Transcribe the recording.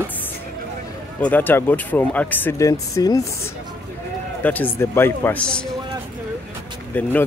Or that I got from accident scenes. That is the bypass, the north.